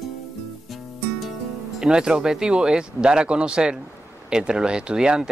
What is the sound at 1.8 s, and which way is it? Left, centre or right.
Speech, centre.